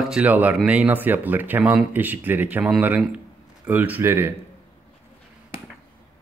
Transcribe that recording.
Cilalar, ney nasıl yapılır, keman eşikleri, kemanların ölçüleri.